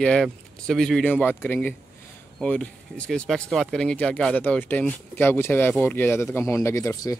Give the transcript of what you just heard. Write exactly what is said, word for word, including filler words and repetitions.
है, सब इस वीडियो में बात करेंगे। और इसके स्पेक्स की बात करेंगे, क्या क्या आता था उस टाइम, क्या कुछ है वैफ और किया जाता था कम होंडा की तरफ से।